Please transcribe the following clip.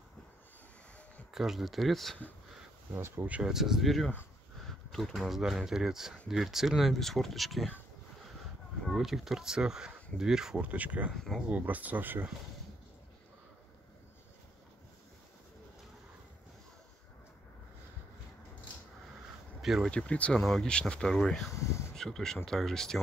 Каждый торец у нас получается с дверью. Тут у нас дальний торец, дверь цельная, без форточки. В этих торцах дверь форточка. Нового образца все. Первая теплица аналогична второй. Все точно так же. Стена.